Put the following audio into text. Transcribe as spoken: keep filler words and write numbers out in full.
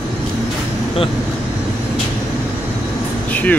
Huh. It's huge.